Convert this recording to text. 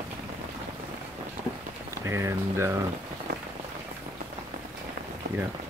And yeah.